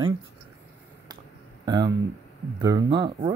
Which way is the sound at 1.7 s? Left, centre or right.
Centre.